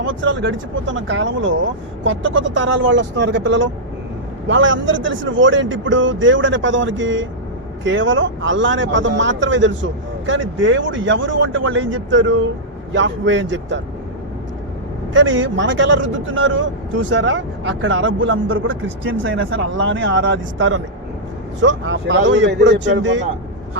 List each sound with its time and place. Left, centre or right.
0.0 s a man's voice: right
15.1 s a man's voice: right